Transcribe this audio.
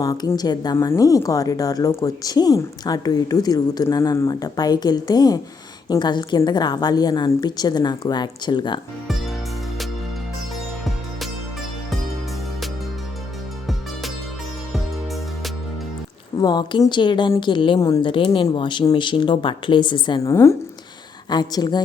Walking చేద్దామని కారిడార్లోకి వచ్చి అటు ఇటు తిరుగుతున్నాను అనమాట. పైకి వెళ్తే ఇంకా అసలు కిందకి రావాలి అని అనిపించదు నాకు యాక్చువల్గా. వాకింగ్ చేయడానికి వెళ్ళే ముందరే నేను వాషింగ్ మెషిన్లో బట్టలు వేసేసాను. యాక్చువల్గా.